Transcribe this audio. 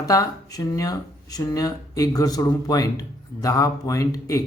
आता 0 0 1 घर सोडून पॉईंट 10.1.